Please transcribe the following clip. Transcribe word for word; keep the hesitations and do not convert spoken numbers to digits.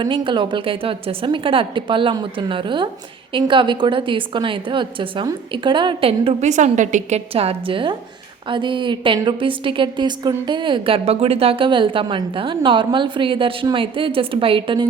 ఇంకా లోపలికి అయితే వచ్చేసాం. ఇక్కడ అరటిపళ్ళు అమ్ముతున్నారు, ఇంకా అవి కూడా తీసుకొని అయితే వచ్చేసాం. ఇక్కడ టెన్ రూపీస్ అంట టికెట్ ఛార్జ్. అది ten rupees ticket తీసుకుంటే గర్భగుడి దాకా వెళ్తామంట. నార్మల్ ఫ్రీ దర్శనం అయితే జస్ట్ బయట నుంచి.